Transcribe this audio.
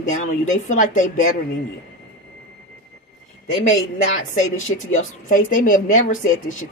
Down on you. They feel like they better than you. They may not say this shit to your face. They may have never said this shit.